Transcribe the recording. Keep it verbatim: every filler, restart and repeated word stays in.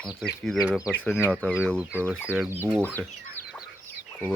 Отакі даже пацанята вилупилися, як блохи. Коло.